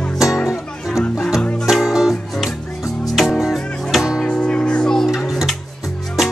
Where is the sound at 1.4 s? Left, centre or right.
Centre.